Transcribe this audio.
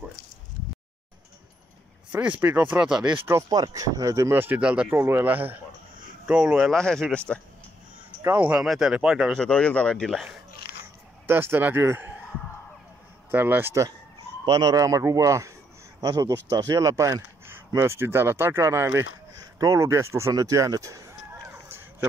Frisbee Golf Rata, Disc Golf Park löytyy myöskin tältä koulujen läheisyydestä. Kauhea meteli, paikalliset on iltalenkillä. Tästä näkyy tällaista panoraamakuvaa asutusta siellä päin. Myöskin täällä takana, eli koulukeskus on nyt jäänyt.